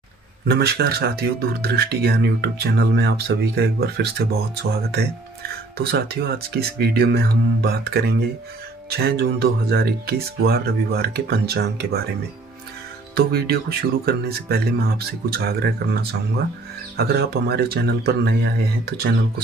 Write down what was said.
नमस्कार साथियों, दूरदृष्टि ज्ञान यूट्यूब चैनल में आप सभी का एक बार फिर से बहुत स्वागत है। तो साथियों, आज की इस वीडियो में हम बात करेंगे 6 जून 2021 वार रविवार के पंचांग के बारे में। तो वीडियो को शुरू करने से पहले मैं आपसे कुछ आग्रह करना चाहूँगा, अगर आप हमारे चैनल पर नए आए हैं तो चैनल को